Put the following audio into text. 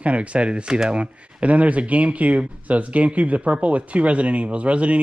Kind of excited to see that one. And then there's a GameCube. So it's GameCube the purple with two Resident Evils. Resident